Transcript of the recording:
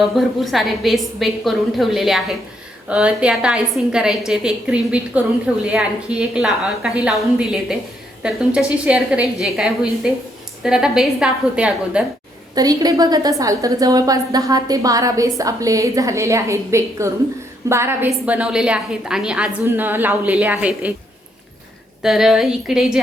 भरपूर सारे base bake करून ठेवलेले आहेत. ते आता आयसिंग करायचे, ते एक क्रीम बीट करून ठेवले, आणखी एक काही लावून दिले ते. तर तुमच्याशी शेअर करेल जे काय होईल ते. तर आता बेस दाखवते अगोदर. तर इकडे बघत असाल तर जवळपास 10 ते 12 बेस आपले झालेले आहेत बेक करून. 12 बेस बनवलेले आहेत आणि अजून लावलेले आहेत एक. तर इकडे जे